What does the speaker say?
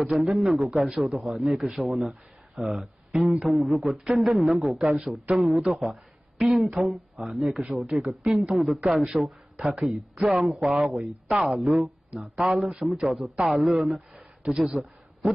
真正能够感受的话，那个时候呢，病痛如果真正能够感受证悟的话，病痛啊，那个时候这个病痛的感受，它可以转化为大乐。那大乐什么叫做大乐呢？这就是不。